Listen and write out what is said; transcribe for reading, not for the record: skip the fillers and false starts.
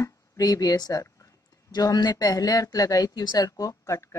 Previous अर्क। जो हमने पहले अर्क लगाई थी उस अर्क को कट कर।